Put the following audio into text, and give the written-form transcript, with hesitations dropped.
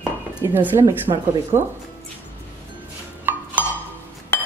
ಇದನ್ನೊಂದ್ಸಲ mix ಮಾಡ್ಕೋಬೇಕು.